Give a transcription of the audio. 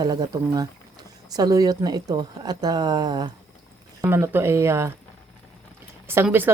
Talaga tong saluyot na ito. At naman na to ay isang beses lang.